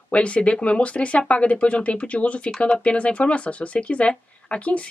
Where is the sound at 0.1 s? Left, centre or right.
Left.